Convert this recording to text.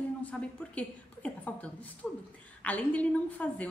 Ele não sabe por quê, porque tá faltando estudo. Além dele não fazer